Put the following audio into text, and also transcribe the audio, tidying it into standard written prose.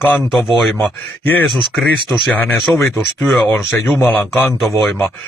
kantovoima. Jeesus Kristus ja hänen sovitustyö on se Jumalan kantovoima.